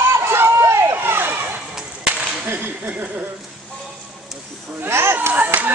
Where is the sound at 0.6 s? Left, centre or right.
Right.